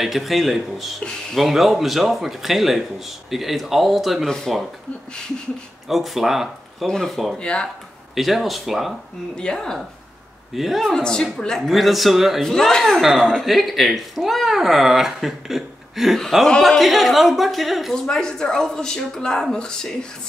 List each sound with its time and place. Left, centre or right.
0.0 s speech: centre
4.3 s speech: centre
5.9 s speech: centre
6.9 s speech: centre
8.1 s speech: centre
9.4 s speech: centre
10.5 s speech: centre
11.0 s speech: centre
12.4 s speech: centre
13.5 s speech: centre
17.9 s speech: centre